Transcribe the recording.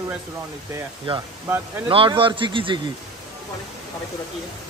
Restaurant is there. Yeah. But not for cheeky cheeky.